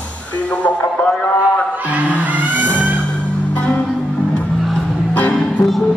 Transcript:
Sino makabayan?